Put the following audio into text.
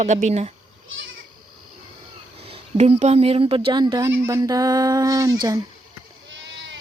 Pagabi na. Doon pa, meron pa dyan, dan, bandan, dyan.